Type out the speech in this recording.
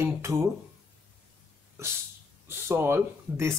To solve this.